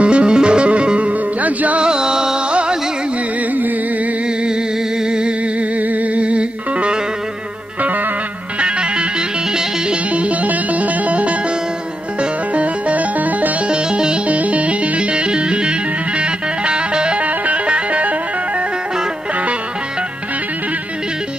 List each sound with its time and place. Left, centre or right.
0.0 s music: right
1.8 s music: right
5.0 s music: right
5.6 s music: right
8.5 s music: right
10.1 s music: right
13.7 s music: right